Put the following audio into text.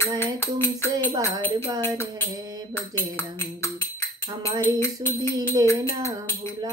मैं तुमसे बार बार है बजरंगी, हमारी सुधि लेना भुला।